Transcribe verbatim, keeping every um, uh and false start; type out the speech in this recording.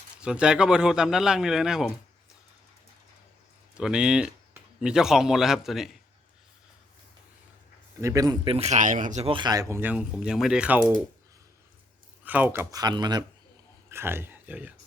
สนใจก็เบอร์โทรตามด้านล่างนี้เลยนะครับผม ตัวนี้มีเจ้าของหมดแล้วครับ ตัวนี้ อันนี้เป็นเป็นขายมาครับเฉพาะขายผมยังผมยังไม่ได้เข้า เข้ากับคันมันครับ ขายเยอะๆ